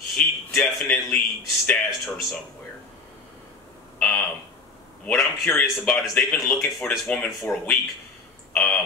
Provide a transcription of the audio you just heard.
He definitely stashed her somewhere. What I'm curious about is they've been looking for this woman for a week.